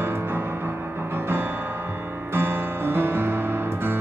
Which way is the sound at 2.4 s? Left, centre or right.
Right.